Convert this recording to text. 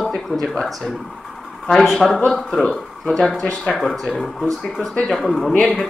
মধ্যে খুঁজে পাচ্ছেন। তাই সর্বত্র খোঁজার চেষ্টা করছেন এবং খুঁজতে খুঁজতে যখন মনের ভেতর